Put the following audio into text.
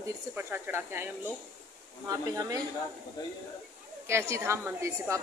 मंदिर से प्रसाद चढ़ा के आए हम लोग। वहाँ पे हमें कैंची धाम मंदिर से बाबा।